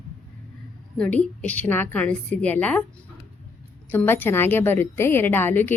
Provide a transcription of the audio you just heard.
ನೋಡಿ, ಎಷ್ಟು ಚೆನ್ನಾಗಿ ಕಾಣಿಸ್ತಿದೆಯಲ್ಲ, ತುಂಬ ಚೆನ್ನಾಗೇ ಬರುತ್ತೆ. ಎರಡು ಆಲೂಗೆಡ್ಡೆ.